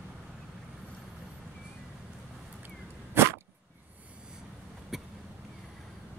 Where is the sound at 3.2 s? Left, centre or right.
Right.